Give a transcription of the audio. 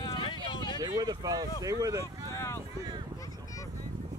Stay with it, fellas. Stay with it.